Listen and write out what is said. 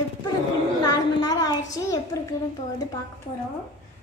எப்படி இருக்குன்னு 4 மணி நேரம் ஆயிடுச்சு. எப்படி இருக்குன்னு இப்போ வந்து பார்க்க போகிறோம்.